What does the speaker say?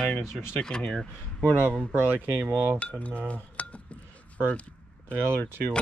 Magnets are sticking here. One of them probably came off and broke the other two.